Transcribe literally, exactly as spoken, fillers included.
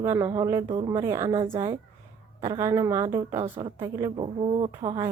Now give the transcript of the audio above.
কিবা নহ'লে দৌৰ মাৰি অনা যায়। তাৰ কাৰণে মা দেউতা ওচৰত থাকিলে বহুত সহায়।